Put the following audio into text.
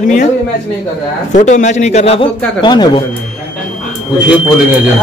आदमी है, मैच नहीं कर रहा है, फोटो मैच नहीं कर रहा। वो कौन है वो? पूछिए पोलिंग एजेंट।